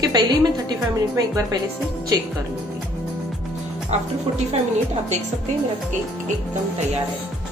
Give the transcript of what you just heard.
पहले ही मैं 35 मिनट में एक बार पहले से चेक कर लूँगी। आफ्टर 45 मिनट आप देख सकते हैं मेरा केक एकदम तैयार है।